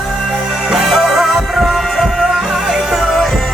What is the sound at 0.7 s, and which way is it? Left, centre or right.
Music, centre.